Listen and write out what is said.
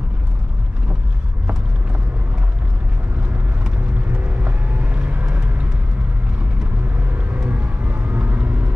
(no speech)